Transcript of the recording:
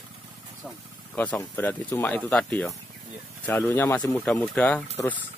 Kosong. Kosong, berarti cuma itu tadi ya. Iya. Jalurnya masih muda-muda, terus.